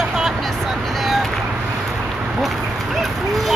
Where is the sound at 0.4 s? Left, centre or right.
Centre.